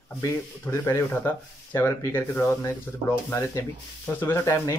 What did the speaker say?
अभी थोड़ी देर पहले उठा था, चाय वगैरह पी करके थोड़ा बहुत मैंने सोचा ब्लॉग बना लेते हैं अभी। तो सुबह से टाइम नहीं।